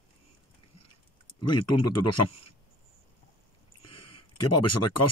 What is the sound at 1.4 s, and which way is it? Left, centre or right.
Speech, left.